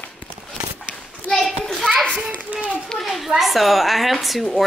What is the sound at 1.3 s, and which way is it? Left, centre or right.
Children playing, centre.